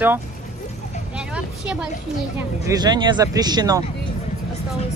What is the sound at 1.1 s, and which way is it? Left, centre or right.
Vehicle, centre.